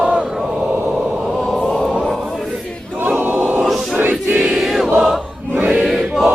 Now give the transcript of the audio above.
Душу й тіло ми.